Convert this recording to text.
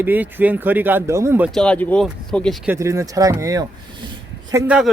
주행 거리가 너무 멋져가지고 소개시켜 드리는 차량이에요. 생각을.